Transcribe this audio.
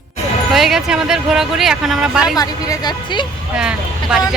হয়ে গেছে আমাদের ঘোরাঘুরি, এখন আমরা বাড়ি ফিরে যাচ্ছি। হ্যাঁ, বাড়ি।